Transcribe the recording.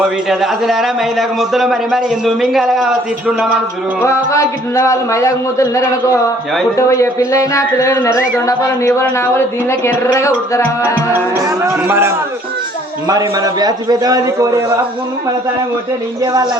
బిడ్డ దాసులారా, మైదాకు ముద్దలు మరి మరి ఎందుకు మింగాల కావచ్చు ఇట్లున్న మనుషులు. గిట్లున్న వాళ్ళు మైదాకు ముద్దలు ఉన్నారనుకో, పుట్టబోయే పిల్లైనా పిల్లలు నెర్రగా దొండపాలు నీవలు నావలు దీనిలోకి ఎర్రగా పుడతారమ్మా. మరి మన బ్యాచ్ పెద్దమంది కోరే బాబు మన తన కొట్టే నింగే వాళ్ళ.